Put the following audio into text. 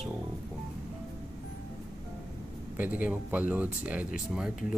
So, kung pwede kayo magpa-load si either Smart.